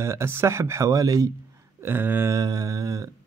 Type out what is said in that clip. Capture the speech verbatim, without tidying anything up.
السحب حوالي.